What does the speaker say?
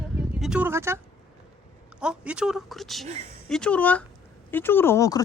이쪽으로 가자. 이쪽으로. 그렇지. 이쪽으로 와. 이쪽으로. 그렇지.